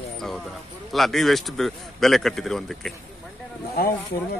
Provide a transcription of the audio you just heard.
ಹೌದಾ? ಅಲ್ಲ, ನೀವು ಎಷ್ಟು ಬೆಲೆ ಕಟ್ಟಿದ್ರಿ ಒಂದಕ್ಕೆ? ನಾವು.